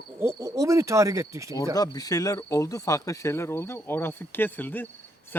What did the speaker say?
O beni tahrik etti işte. Orada bir şeyler oldu, farklı şeyler oldu. Orası kesildi.